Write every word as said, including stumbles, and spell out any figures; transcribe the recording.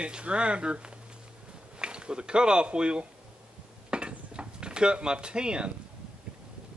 Inch grinder with a cutoff wheel to cut my tin.